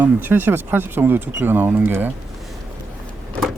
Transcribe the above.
70에서 80 정도 두께가 나오는 게.